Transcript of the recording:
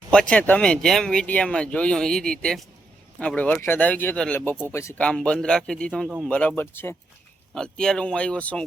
પછી તમે જેમ વિડીયામાં જોયું એ રીતે આપણે વરસાદ આવી ગયો હતો એટલે બપોર પછી કામ બંધ રાખી દીધું હતું, બરાબર છે. અત્યારે હું આવ્યો છું.